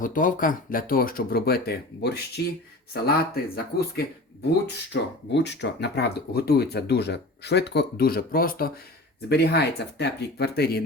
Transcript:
Готовка для того, щоб робити борщі, салати, закуски, будь-що, направду, готується дуже швидко, дуже просто. Зберігається в теплій квартирі.